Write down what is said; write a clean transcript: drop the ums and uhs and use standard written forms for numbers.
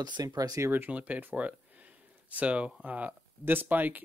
The same price he originally paid for it. So this bike